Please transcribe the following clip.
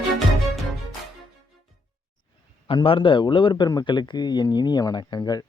அன்பார்ந்த உழவர் பெருமக்களுக்கு என் இனிய வணக்கங்கள்.